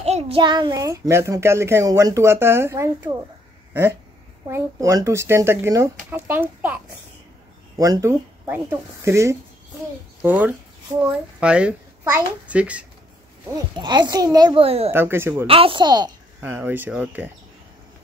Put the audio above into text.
Exam है। Math में क्या लिखेंगे? 1 2 आता है? 1 2 हैं? 1 2 1 2 से 10 तक गिनो। 10 1 2 1 2 3 3 4 4 5 5 6। ऐसे नहीं बोलो। तब कैसे बोलो? ऐसे। हाँ वैसे, ओके।